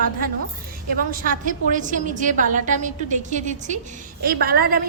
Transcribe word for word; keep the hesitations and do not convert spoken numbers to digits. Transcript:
বাঁধানো এবং সাথে পরেছি আমি যে বালাটা, আমি একটু দেখিয়ে দিচ্ছি। এই বালার আমি।